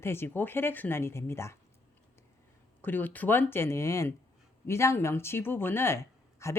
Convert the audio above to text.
해지고 혈액순환이 됩니다. 그리고 두 번째는 위장 명치 부분을